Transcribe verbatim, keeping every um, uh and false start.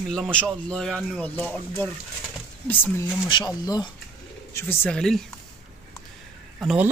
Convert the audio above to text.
بسم الله ما شاء الله يعني، والله أكبر. بسم الله ما شاء الله. شوف الزغاليل. أنا والله.